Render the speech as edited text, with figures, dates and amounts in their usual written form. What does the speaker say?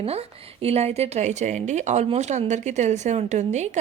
ఇలా అయితే ట్రై చేయండి. ఆల్మోస్ట్ అందరికీ తెలిసే ఉంటుంది.